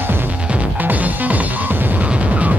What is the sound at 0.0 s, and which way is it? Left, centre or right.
Music, right.